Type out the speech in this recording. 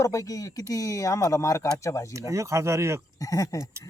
पैकी किती आम्हाला मार्क आजच्या भाजीला? 1001.